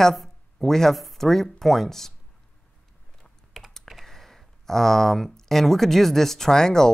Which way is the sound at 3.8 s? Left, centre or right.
Centre.